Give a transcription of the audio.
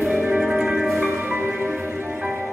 (no speech)